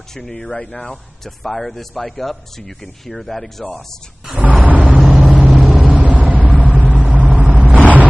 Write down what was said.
Opportunity right now to fire this bike up so you can hear that exhaust.